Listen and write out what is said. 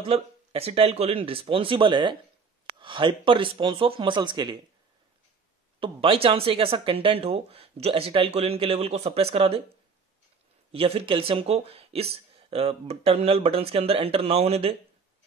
मतलब acetylcholine responsible है hyper response of muscles के लिए। तो बाई चांस एक ऐसा कंटेंट हो जो एसिटाइलकोलिन के लेवल को सप्रेस करा दे या फिर कैल्शियम को इस टर्मिनल बटन्स के अंदर एंटर ना होने दे।